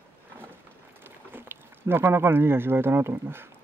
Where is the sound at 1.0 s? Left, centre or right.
Right.